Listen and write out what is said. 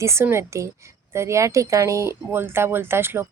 दिसून येते. तर या ठिकाणी बोलता बोलता श्लोक.